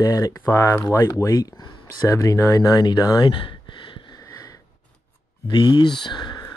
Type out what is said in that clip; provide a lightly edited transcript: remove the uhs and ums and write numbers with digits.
Static 5 lightweight, $79.99. These